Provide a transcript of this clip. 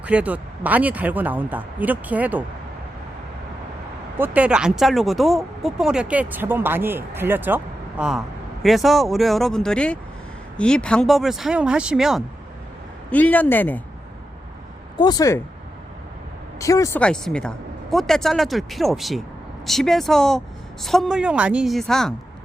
그래도 많이 달고 나온다. 이렇게 해도 꽃대를 안 자르고도 꽃봉오리가 꽤 제법 많이 달렸죠. 그래서 우리 여러분들이 이 방법을 사용하시면 1년 내내 꽃을 틔울 수가 있습니다. 꽃대 잘라줄 필요 없이 집에서 선물용 아닌 이상.